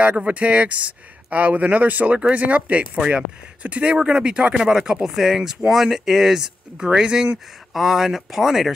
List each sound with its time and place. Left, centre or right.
0.2 s speech: right
7.7 s speech: centre